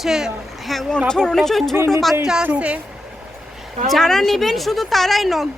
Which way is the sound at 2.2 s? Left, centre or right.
Centre.